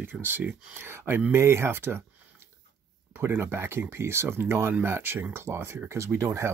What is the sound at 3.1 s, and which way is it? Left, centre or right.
Speech, right.